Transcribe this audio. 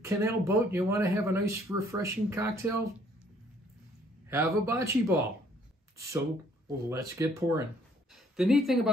Canal boat and you want to have a nice refreshing cocktail, have a bocce ball. So let's get pouring. The neat thing about